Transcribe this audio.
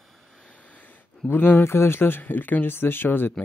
Buradan arkadaşlar, ilk önce size şarj etmek.